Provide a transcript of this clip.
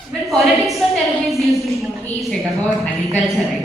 Even politics లో Telugu is used more. He said about agriculture, right?